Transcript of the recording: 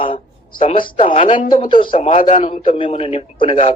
సమస్త ఆనందముతో సమాధానముతో మిమ్మల్ని నింపునుగాక.